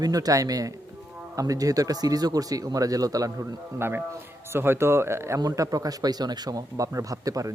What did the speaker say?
বিভিন্ন টাইমে আমরা যেহেতু একটা সিরিজও করছি উমর রাদিয়াল্লাহু তাআলা আনহুর নামে, সো হয়তো এমনটা প্রকাশ পাইছে অনেক সময়, বা আপনারা ভাবতে পারেন।